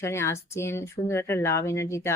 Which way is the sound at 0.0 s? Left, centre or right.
Centre.